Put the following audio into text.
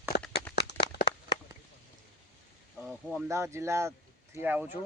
હું અમદાવાદ જિલ્લાથી આવું છું.